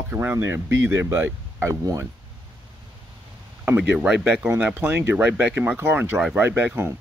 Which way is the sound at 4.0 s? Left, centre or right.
Centre.